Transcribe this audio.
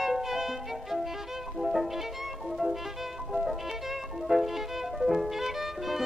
(no speech)